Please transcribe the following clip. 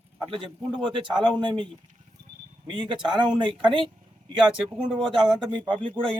అట్లా చెప్పుకుంటూ పోతే చాలా ఉన్నాయి. మీ ఇంకా చాలా ఉన్నాయి. కానీ ఇక చెప్పుకుంటూ పోతే అదంతా మీ పబ్లిక్ కూడా.